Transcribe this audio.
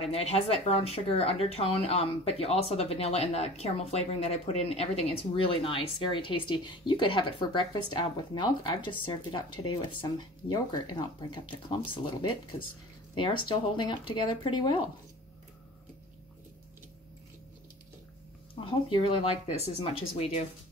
In there. It has that brown sugar undertone, but you also the vanilla and the caramel flavoring that I put in, everything. It's really nice, very tasty. You could have it for breakfast with milk. I've just served it up today with some yogurt, and I'll break up the clumps a little bit because they are still holding up together pretty well. I hope you really like this as much as we do.